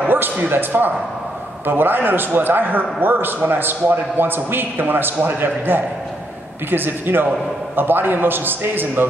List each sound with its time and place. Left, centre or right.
0.1 s a man's voice: right